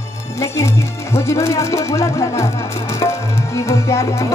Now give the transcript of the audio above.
लेकिन वो जिन्होंने आपको बोला था ना कि वो प्यार की।